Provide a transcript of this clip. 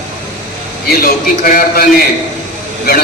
ही लौकिक खऱ्या अर्थाने.